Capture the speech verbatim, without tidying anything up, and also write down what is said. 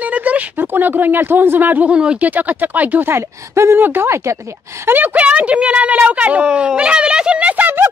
የነገረሽ? ብርቁ ነግሮኛል። ተወንዙ ማዶ ሆኖ እየጨቀጨቀው አየሁት አለ። በምን ወጋው አያጥልያ። እኔ እኮ ያ ወንድሜን አመል አውቃለሁ ብላ ብላ ሲነሳብህ።